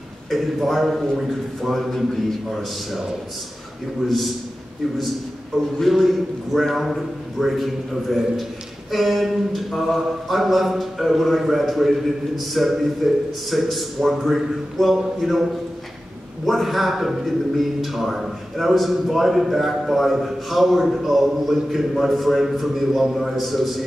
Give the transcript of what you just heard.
An environment where we could finally be ourselves. It was a really groundbreaking event. And I left when I graduated in '76 wondering, well, you know, what happened in the meantime? And I was invited back by Howard Lincoln, my friend from the Alumni Association.